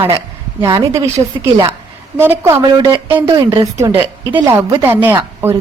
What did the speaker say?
ഞാനിത് വിശ്വസിക്കില്ല. നിനക്കും അവളോട് എന്തോ ഇൻട്രസ്റ്റ് ഉണ്ട്. ഇത് ലവ് തന്നെയാ. ഒരു